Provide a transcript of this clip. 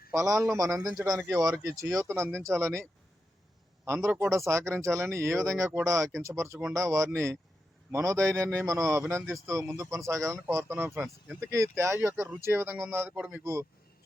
ఫలాలను మనం అందించడానికి వారికి చేయూతను అందించాలని, అందరూ కూడా సహకరించాలని, ఏ విధంగా కూడా కించపరచకుండా వారిని మనోధైర్యాన్ని మనం అభినందిస్తూ ముందుకు కొనసాగాలని కోరుతున్నాం ఫ్రెండ్స్. ఇంతకీ తేగ యొక్క రుచి ఏ విధంగా ఉందో అది కూడా మీకు.